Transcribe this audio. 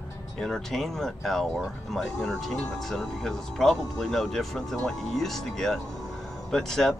entertainment hour in my entertainment center, because it's probably no different than what you used to get, but except